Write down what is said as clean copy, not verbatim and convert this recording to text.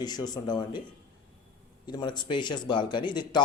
Issues ఉండవండి. ఇది మనకు స్పేషియస్ బాల్కనీ. ఇది టాప్.